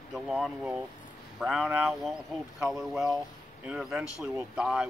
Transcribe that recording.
The lawn will brown out, won't hold color well, and it eventually will die.